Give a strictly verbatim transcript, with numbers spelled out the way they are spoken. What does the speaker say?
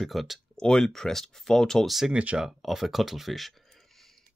Intricate oil-pressed photo signature of a cuttlefish.